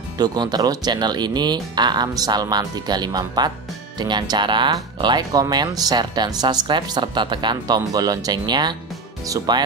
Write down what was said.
Dukung terus channel ini, Aam Salman 354, dengan cara like, comment, share, dan subscribe, serta tekan tombol loncengnya supaya